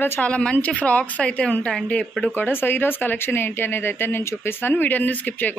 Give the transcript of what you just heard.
చాలా మంచి ఫ్రాక్స్ అయితే ఉంటాయండి ఎప్పుడు కూడా. సో ఈరోజు కలెక్షన్ ఏంటి అనేది అయితే నేను చూపిస్తాను, వీడియోని స్కిప్ చేయకుండా.